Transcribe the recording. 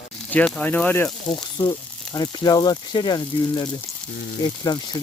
Cihat aynı var ya, kokusu hani pilavlar pişer yani düğünlerde. Et falan pişir.